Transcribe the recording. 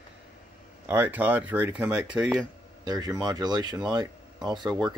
All right, Todd, it's ready to come back to you. There's your modulation light also working.